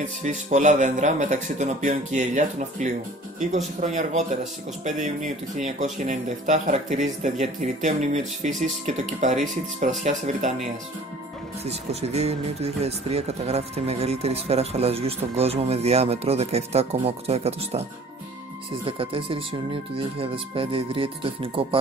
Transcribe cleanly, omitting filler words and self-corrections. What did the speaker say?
Της φύσης πολλά δένδρα, μεταξύ των οποίων και η ελιά του Ναυπλίου. 20 χρόνια αργότερα, στις 25 Ιουνίου του 1997, χαρακτηρίζεται διατηρητέο μνημείο της φύσης και το κυπαρίσι της Πρασιάς Ευρυτανίας. Στις 22 Ιουνίου του 2003 καταγράφεται η μεγαλύτερη σφαίρα χαλαζιού στον κόσμο με διάμετρο 17,8 εκατοστά. Στις 14 Ιουνίου του 2005 ιδρύεται το Εθνικό